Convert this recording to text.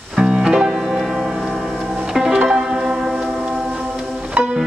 (no speech)